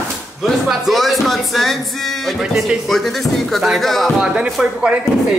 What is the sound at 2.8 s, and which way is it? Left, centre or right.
Speech, centre.